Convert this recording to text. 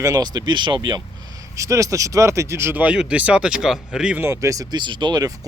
90, більше об'єм. 404 DG2U, десяточка, рівно 10 тисяч доларів.